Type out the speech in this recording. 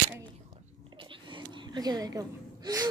Okay, let go.